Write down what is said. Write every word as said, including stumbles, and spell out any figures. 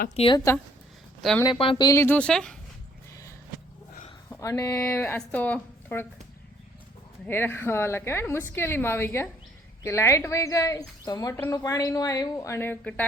બાકી હતા તો એમણે પણ પી લીધું છે. અને આજ તો થોડાક હેરા ઓલા કહેવાય ને, મુશ્કેલીમાં આવી ગયા કે લાઇટ વહી ગઈ તો મોટરનું પાણી ન આવ્યું અને.